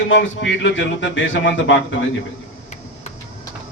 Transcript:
Speed లో జరుగుతుంది, దేశమంతా బాగుతుంది అని చెప్పి.